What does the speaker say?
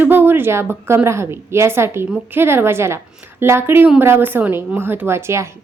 शुभ ऊर्जा भक्कम राहावी यासाठी मुख्य दरवाजाला लाकडी उंबरा बसवणे महत्त्वाचे आहे.